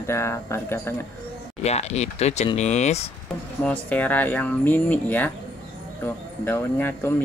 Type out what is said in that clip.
Ada variegatanya, yaitu jenis Monstera yang mini ya. Tuh daunnya tuh.